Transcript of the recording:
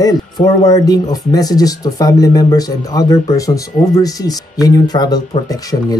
Forwarding of messages to family members and other persons overseas. Yan yung travel protection nila.